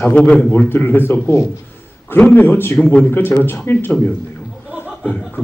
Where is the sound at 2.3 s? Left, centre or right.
Left.